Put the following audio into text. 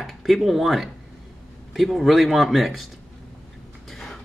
People want it. People really want mixed.